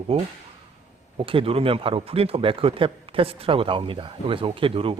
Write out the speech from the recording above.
OK 누르면 바로 프린터 Make Test라고 나옵니다. 여기서 OK 누르고.